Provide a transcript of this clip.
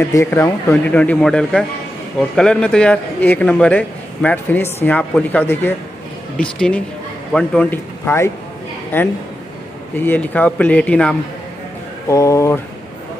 देख रहा हूँ 2020 मॉडल का, और कलर में तो यार एक नंबर है, मैट फिनिश। यहाँ आपको लिखा हुआ देखिए डेस्टिनी 125 N, ये लिखा हुआ प्लेटिनम। और।